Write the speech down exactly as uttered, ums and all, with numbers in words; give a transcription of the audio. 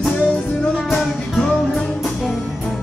Yes, they know they gotta get going.